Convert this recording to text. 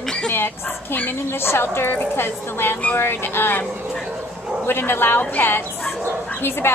Mix. Came in the shelter because the landlord wouldn't allow pets. He's about